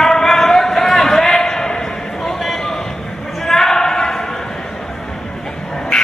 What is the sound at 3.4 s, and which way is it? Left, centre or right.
Basketball bounce, centre.